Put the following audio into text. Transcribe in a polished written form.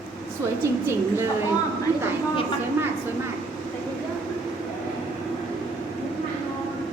สวยจริง ๆ เลย สวยมากสวยมาก